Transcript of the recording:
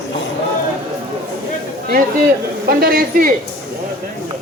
80, 15 80.